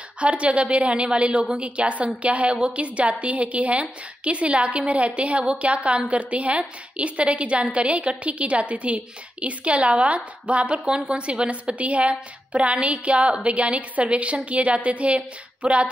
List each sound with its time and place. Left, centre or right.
0.2 s a woman's voice: right